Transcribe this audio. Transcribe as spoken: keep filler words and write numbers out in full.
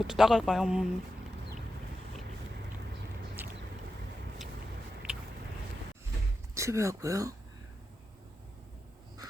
또 따갈까요? 음. 집에 왔고요.